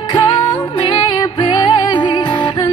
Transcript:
Call me baby.